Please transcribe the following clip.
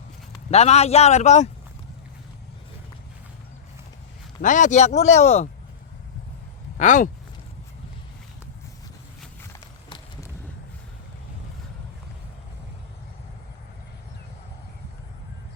ได้มายาวเลยป่ะ ไหนอะเจียกรุดเร็ว เอา